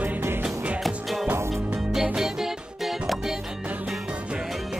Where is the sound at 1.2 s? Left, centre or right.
Right.